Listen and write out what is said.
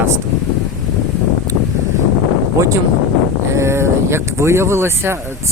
Потім, як виявилося,